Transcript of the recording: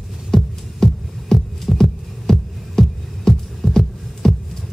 (no speech)